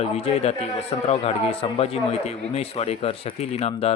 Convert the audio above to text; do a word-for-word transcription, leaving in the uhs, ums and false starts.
Vijay Date, Vasantrao Ghadge, Sambhaji Mohite, Umesh Wadekar, Shakeel Inamdar.